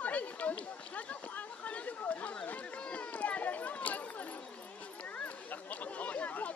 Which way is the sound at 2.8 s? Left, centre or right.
Left.